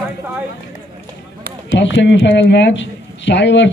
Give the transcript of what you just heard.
First semifinal match Sai.